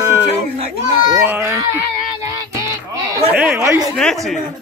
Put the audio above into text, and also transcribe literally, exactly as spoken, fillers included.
One. Dang, why you snatching?